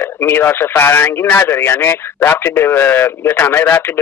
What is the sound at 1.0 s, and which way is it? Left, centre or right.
Speech, left.